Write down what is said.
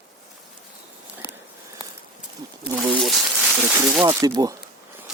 Довелось прикривати, бо.